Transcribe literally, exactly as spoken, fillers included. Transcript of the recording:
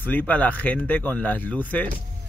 Flipa la gente con las luces.